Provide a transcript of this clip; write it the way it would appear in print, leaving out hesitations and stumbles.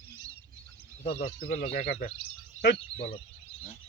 তো 10 টিপের লোক একাতে বলো।